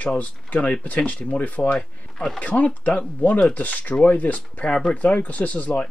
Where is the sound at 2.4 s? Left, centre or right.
Left.